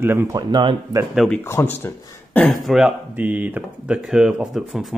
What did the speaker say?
11.9, that they'll be constant throughout the curve of the from